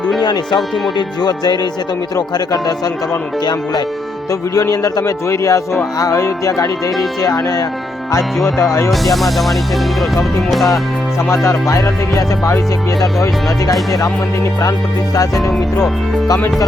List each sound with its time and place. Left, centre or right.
0.2 s a man's voice: left
8.9 s speech: centre
11.2 s a man's voice: left
15.1 s speech: left
15.4 s speech: centre